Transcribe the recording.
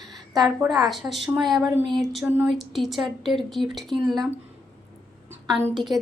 তারপরে আসার সময় আবার মেয়ের জন্য ওই টিচার ডের গিফট কিনলাম, আন্টিকে।